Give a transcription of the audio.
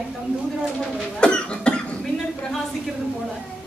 தம் தூதரோடு கூட வருவார். மின்னல் பிரகாசிக்கிறது போல.